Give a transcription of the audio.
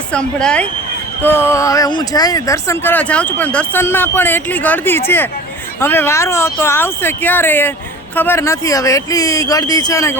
સંભળાય. તો હવે હું જઈ દર્શન કરવા જાઉં છું, પણ દર્શનમાં પણ એટલી ગળદી છે. હવે વારો તો આવશે ક્યારે ખબર નથી. હવે એટલી ગળદી છે ને.